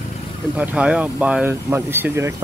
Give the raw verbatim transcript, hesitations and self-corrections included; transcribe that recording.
In Pattaya, weil man ist hier direkt